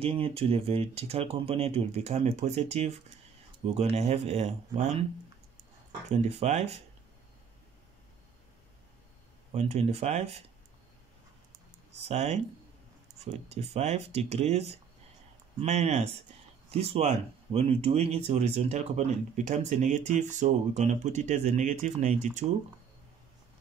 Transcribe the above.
It to the vertical component will become a positive. We're going to have a 125 sine 45 degrees minus this one. When we're doing its horizontal component, it becomes a negative, so we're going to put it as a negative 92.